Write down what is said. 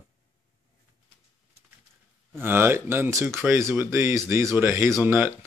Alright, nothing too crazy with these. These were the hazelnut.